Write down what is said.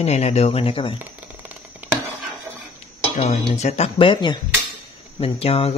Cái này là được rồi nè các bạn. Rồi mình sẽ tắt bếp nha. Mình cho.